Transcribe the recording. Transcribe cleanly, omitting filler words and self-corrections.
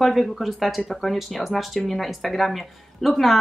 Cokolwiek wykorzystacie, to koniecznie oznaczcie mnie na Instagramie lub na